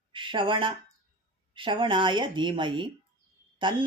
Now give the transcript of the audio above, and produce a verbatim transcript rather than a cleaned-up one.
ಶ್ರವಣ ಶ್ರವಣಾಯ ಧೀಮಹಿ. ತನ್ನ.